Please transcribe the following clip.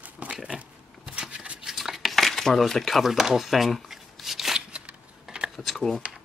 Okay. One of those that covered the whole thing. That's cool.